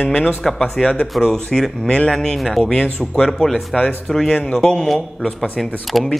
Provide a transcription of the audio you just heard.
Menos capacidad de producir melanina o bien su cuerpo le está destruyendo, como los pacientes con